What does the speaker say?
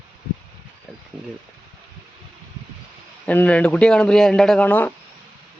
ரெண்டு குட்டியை காணும் பிரியா, ரெண்டு ஆட்டை காணும்.